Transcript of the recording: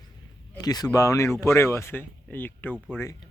কিছু বাউনির উপরেও আছে, এই একটা উপরে।